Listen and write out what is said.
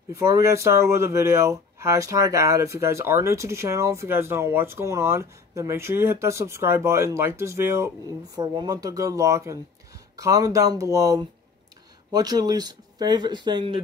Before we get started with the video, hashtag ad. If you guys are new to the channel, if you guys don't know what's going on, then make sure you hit that subscribe button, like this video for 1 month of good luck, and comment down below what's your least favorite thing to